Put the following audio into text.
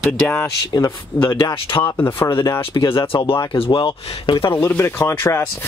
The dash in the dash top and the front of the dash, because that's all black as well. And we thought a little bit of contrast.